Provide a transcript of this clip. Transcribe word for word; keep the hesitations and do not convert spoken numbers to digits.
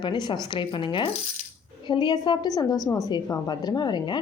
பண்ணி சப்ஸ்கிரைப் பண்ணுங்கள். ஹெல்த்தியாக சாப்பிட்டு சந்தோஷமாக சேஃபாக பத்திரமா வருங்க.